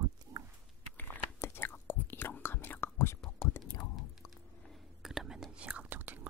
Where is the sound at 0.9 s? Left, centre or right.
Left.